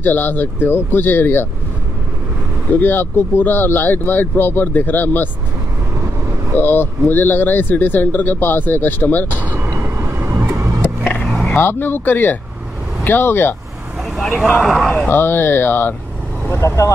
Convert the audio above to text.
चला सकते हो कुछ एरिया, क्योंकि आपको पूरा light white proper दिख रहा है मस्त। तो मुझे लग रहा है सिटी सेंटर के पास है कस्टमर। आपने बुक करी है? क्या हो गया? गाड़ी खराब हो गई। अरे यार।